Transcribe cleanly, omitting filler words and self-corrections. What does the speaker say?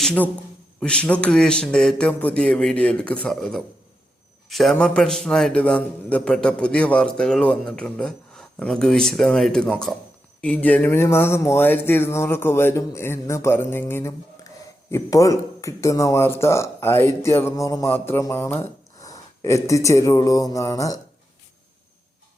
വിഷ്ണു ക്രിയേഷന്റെ ഏറ്റവും പുതിയ വീഡിയോയിലേക്ക് സ്വാഗതം. ക്ഷേമ പെൻഷനായിട്ട് ബന്ധപ്പെട്ട പുതിയ വാർത്തകൾ വന്നിട്ടുണ്ട്. നമുക്ക് വിശദമായിട്ട് നോക്കാം. ഈ ജനുവരി മാസം 3200-ഒക്കെ വരും എന്ന് പറഞ്ഞെങ്കിലും ഇപ്പോൾ കിട്ടുന്ന വാർത്ത 1600 മാത്രമാണ് എത്തിച്ചേരുള്ളൂ എന്നാണ്.